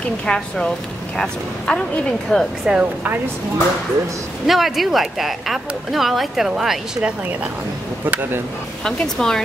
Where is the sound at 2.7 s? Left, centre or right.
Right.